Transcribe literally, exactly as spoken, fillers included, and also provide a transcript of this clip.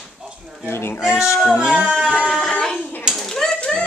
Eating ice cream.